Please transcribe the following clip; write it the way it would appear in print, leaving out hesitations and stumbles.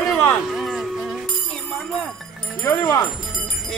Only one. Emmanuel. The only one.